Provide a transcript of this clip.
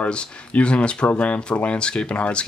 Using this program for landscape and hardscape.